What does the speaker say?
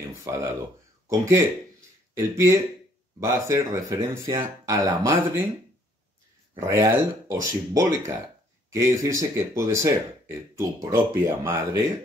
enfadado. ¿Con qué? El pie va a hacer referencia a la madre real o simbólica. Quiere decirse que puede ser tu propia madre.